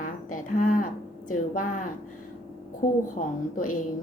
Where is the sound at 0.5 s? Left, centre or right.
Left.